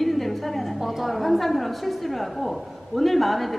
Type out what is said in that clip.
보이는 대로 사면 안 돼요. 맞아요. 항상 그럼 실수를 하고 오늘 마음에